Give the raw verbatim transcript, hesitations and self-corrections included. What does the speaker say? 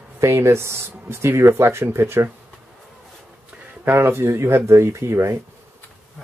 Famous Stevie Reflection picture. I don't know if you, you had the E P, right?